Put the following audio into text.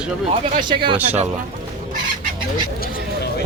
Abi kaç şeker Maşallah.